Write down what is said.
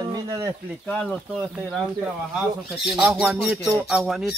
Termine de explicarnos todo este gran trabajazo que tiene. A Juanito.